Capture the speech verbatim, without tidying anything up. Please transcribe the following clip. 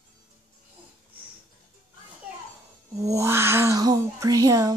Wow, Bram.